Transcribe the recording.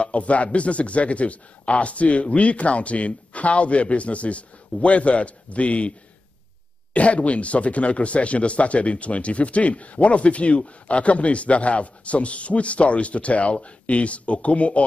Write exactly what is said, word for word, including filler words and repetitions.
Of that, business executives are still recounting how their businesses weathered the headwinds of economic recession that started in twenty fifteen. One of the few uh, companies that have some sweet stories to tell is Okomu.